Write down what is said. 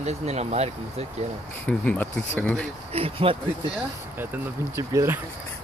En la madre, como ustedes quieran. Mátense, güey. Mátense. Ya tengo pinche piedra.